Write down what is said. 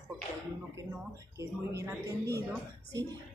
Porque hay uno que no, que es muy bien atendido, ¿sí?